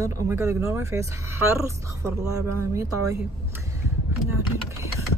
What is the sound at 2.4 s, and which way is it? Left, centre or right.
Speech, right.